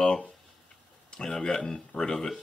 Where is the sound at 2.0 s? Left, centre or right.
Left.